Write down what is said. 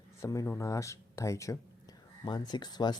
સમયનો નાશ થાય છે. માનસિક સ્વાસ્થ્ય.